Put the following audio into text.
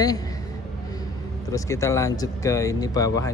Terus kita lanjut ke ini bawah.